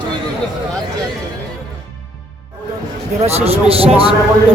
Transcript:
Debashis Biswas.